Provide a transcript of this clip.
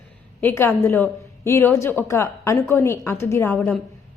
ఇక అందులో ఈరోజు ఒక అనుకోని అతిథి రావడం.